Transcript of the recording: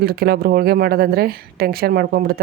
ಕೆಲವೊಬ್ರು ಹೋಳಿಗೆ ಮಾಡೋದಂದರೆ ಟೆನ್ಷನ್ ಮಾಡ್ಕೊಂಡ್ಬಿಡ್ತಾರೆ.